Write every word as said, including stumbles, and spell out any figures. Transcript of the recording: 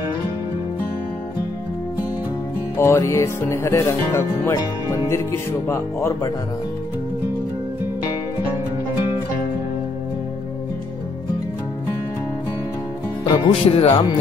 और ये सुनहरे रंग का घुमट मंदिर की शोभा और बढ़ा रहा है। प्रभु श्री राम ने।